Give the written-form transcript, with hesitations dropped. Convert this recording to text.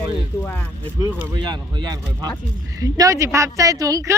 ตัว ไอ้พื้นข่อยบ่ย่านข่อยย่านข่อยพับ เดี๋ยวสิพับใส่ถุงคื